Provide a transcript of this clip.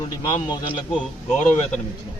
ఇమాం మౌజన్లకు గౌరవ వేతనం ఇచ్చినాం.